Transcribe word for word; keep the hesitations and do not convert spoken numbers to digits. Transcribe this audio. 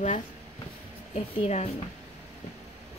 Vas estirando.